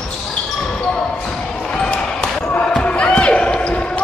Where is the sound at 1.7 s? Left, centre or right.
Centre.